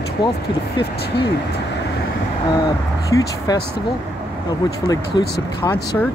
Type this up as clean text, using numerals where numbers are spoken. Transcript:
12th to the 15th. Huge festival, which will include some concerts.